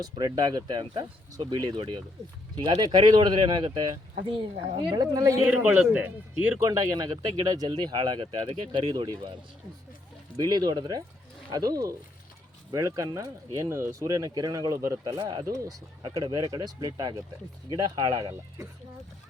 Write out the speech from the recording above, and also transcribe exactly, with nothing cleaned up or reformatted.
Spread ಆಗುತ್ತೆ ಅಂತ. So ಬಿಳಿದು ಹೊಡೆಯೋದು. ಈಗ ಅದೇ ಕರಿದು ಹೊಡೆದ್ರೆ ಏನಾಗುತ್ತೆ? ಅದೇ ಬೆಳಕನ್ನೆಲ್ಲ ಹೀರ್ಕೊಳ್ಳುತ್ತೆ. ಹೀರ್ಕೊಂಡಾಗ ಏನಾಗುತ್ತೆ? ಗಿಡ ಜಲ್ದಿ ಹಾಳಾಗುತ್ತೆ. ಅದಕ್ಕೆ ಕರಿದು ಹೊಡಿಬಾರ್ದು. ಬಿಳಿದು ಹೊಡೆದ್ರೆ ಅದು ಬೆಳಕನ್ನು, ಏನು ಸೂರ್ಯನ ಕಿರಣಗಳು ಬರುತ್ತಲ್ಲ, ಅದು ಸ್- ಆ ಕಡೆ ಬೇರೆ ಕಡೆ ಸ್ಪ್ಲಿಟ್ ಆಗುತ್ತೆ, ಗಿಡ ಹಾಳಾಗಲ್ಲ.